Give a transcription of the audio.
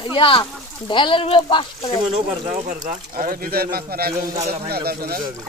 ইয়া ঢেলের উপরে পাস করে। কেমন ওপার দা, ওপার দা। আরে বিজয় মাছ মারা আগে।